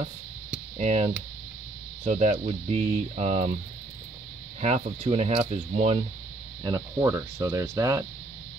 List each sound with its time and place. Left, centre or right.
0.7 s speech: right
4.6 s speech: right
6.6 s speech: centre